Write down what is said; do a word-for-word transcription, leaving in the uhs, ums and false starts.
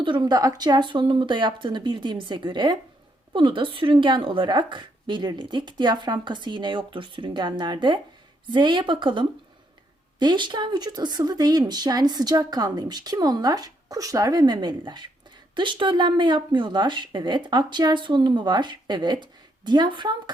Durumda akciğer solunumu da yaptığını bildiğimize göre bunu da sürüngen olarak belirledik. Diyafram kası yine yoktur sürüngenlerde. Z'ye bakalım. Değişken vücut ısılı değilmiş, yani sıcakkanlıymış. Kim onlar? Kuşlar ve memeliler. Dış döllenme yapmıyorlar. Evet. Akciğer solunumu var. Evet. Diyafram